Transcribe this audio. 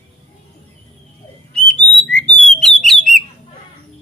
(no speech)